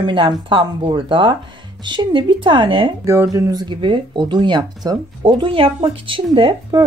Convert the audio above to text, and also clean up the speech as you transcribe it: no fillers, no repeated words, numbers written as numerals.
Şöminem tam burada. Şimdi bir tane gördüğünüz gibi odun yaptım. Odun yapmak için de